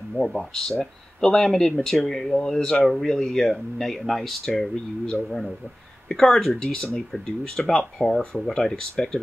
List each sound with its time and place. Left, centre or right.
0.1 s speech: centre
5.0 s speech: centre